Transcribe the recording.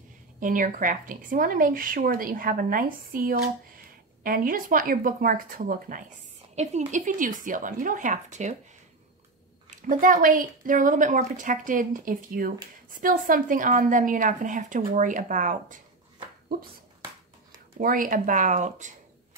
in your crafting, because you want to make sure that you have a nice seal and you just want your bookmarks to look nice. If you do seal them, you don't have to. But that way they're a little bit more protected. If you spill something on them, you're not going to have to worry about,